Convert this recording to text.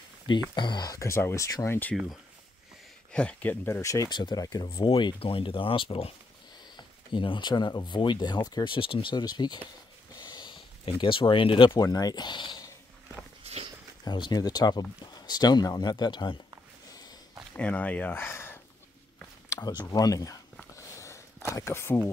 Because I was trying to get in better shape so that I could avoid going to the hospital. You know, trying to avoid the healthcare system, so to speak. And guess where I ended up one night? I was near the top of Stone Mountain at that time. And I was running like a fool.